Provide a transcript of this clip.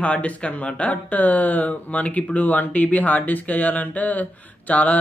Hard disk అనమాట. But మనకి ఇప్పుడు 1 TB hard disk వేయాలంటే చాలా.